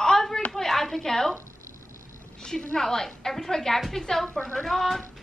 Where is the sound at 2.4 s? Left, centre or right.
Left.